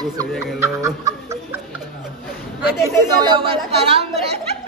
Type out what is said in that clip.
Puse bien el lobo. Desde ese día no voy a aguantar hambre.